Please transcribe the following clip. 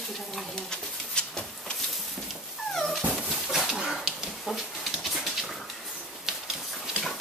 You got it right here.